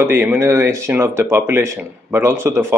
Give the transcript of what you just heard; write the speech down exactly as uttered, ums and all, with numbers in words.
The immunization of the population, but also the